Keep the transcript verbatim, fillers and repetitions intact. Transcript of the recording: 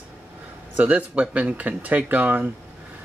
So this weapon can take on